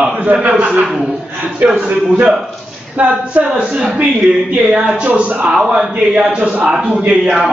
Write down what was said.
比如说60伏，60伏特。那这个是并联电压，就是 R1 电压，就是 R2 电压嘛。